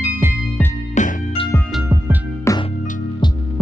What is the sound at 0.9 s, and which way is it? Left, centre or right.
Music, left.